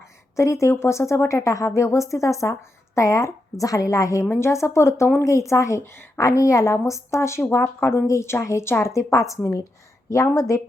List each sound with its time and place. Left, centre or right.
0.0 s speech: left
6.1 s a woman's voice: left